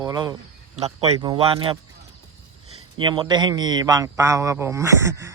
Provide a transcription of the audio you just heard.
เราดักไว้เมื่อวานครับ เหยื่อมดแดงนี่บางเปล่าครับผม